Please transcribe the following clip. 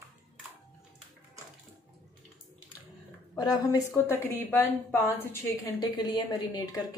और अब हम इसको तकरीबन 5 से 6 घंटे के लिए मैरिनेट करके।